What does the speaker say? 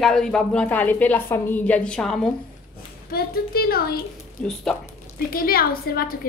Regalo di Babbo Natale per la famiglia, diciamo. Per tutti noi. Giusto. Perché lui ha osservato che